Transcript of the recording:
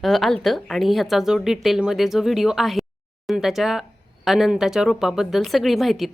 आलतं आणि ह्याचा जो डिटेलमध्ये जो व्हिडिओ आहे अनंताच्या रोपाबद्दल सगळी माहिती.